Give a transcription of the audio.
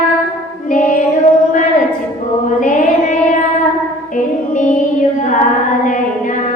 నేను మరచిపోలేనయా ఎన్ని యుగాలైనా.